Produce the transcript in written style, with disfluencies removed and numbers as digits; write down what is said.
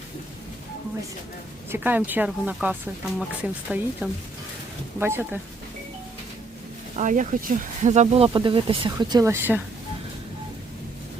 Ось. Чекаємо чергу на касу. Там Максим стоїть, он. Бачите? А я хочу, забула подивитися, хотіла ще.